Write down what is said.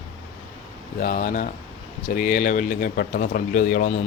ഇത് ആന ചെറിയ ലെവലിൽ ഇങ്ങനെ പെട്ടെന്ന് ഫ്രണ്ടിൽ ഇയാളൊന്ന്.